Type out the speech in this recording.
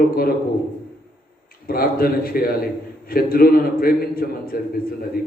కొరకు ప్రార్థన చేయాలి, శత్రువులను ప్రేమించమని సెలవిస్తున్నది.